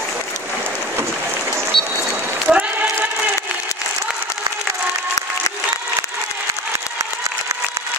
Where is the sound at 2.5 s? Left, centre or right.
Centre.